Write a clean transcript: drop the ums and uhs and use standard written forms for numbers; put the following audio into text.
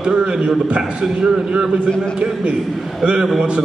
And you're the passenger, and you're everything that can be. And then every once in